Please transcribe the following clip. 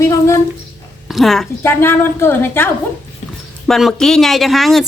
ມີເງິນ ฮะ สิจัดงานวันเกิดให้เจ้าพุ้น บัดเมื่อกี้ใหญ่จะหาเงิน